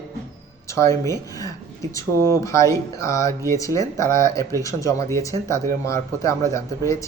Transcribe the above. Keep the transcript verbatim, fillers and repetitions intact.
ছয় মে কিছু ভাই গিয়েছিলেন, তারা অ্যাপ্লিকেশন জমা দিয়েছেন, তাদের মারফতে আমরা জানতে পেরেছি।